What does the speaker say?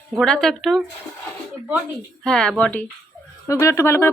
ঘোরা তো একটু। বডি। হ্যাঁ, বডি। ওইগুলো একটু ভালো করে।